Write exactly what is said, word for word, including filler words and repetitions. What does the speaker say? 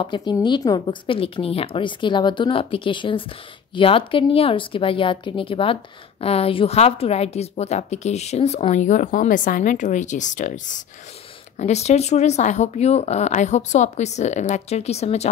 आपने अपनी NEET notebooks पे लिखनी है और इसके अलावा दोनों एप्लीकेशंस याद करनी है और उसके बाद याद करने के बाद you have to write these both applications on your home assignment registers. Understand, students? I hope you I hope so आपको इस लेक्चर की समझ।